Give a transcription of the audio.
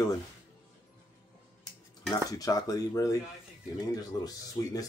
Not too chocolatey, really. I mean, there's a little sweetness.